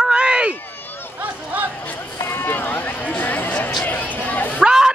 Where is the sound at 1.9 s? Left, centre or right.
Left.